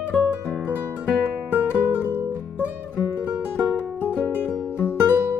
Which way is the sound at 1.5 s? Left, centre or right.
Right.